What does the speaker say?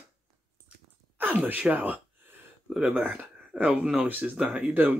And a shower. Look at that. How nice is that? You don't